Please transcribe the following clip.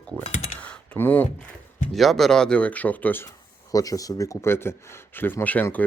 Тому я би радив, якщо хтось хоче собі купити шліфмашинку.